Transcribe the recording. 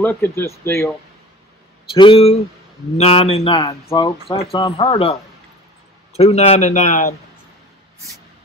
Look at this deal. $2.99, folks. That's unheard of. $2.99.